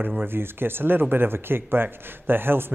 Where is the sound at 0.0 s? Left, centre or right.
Right.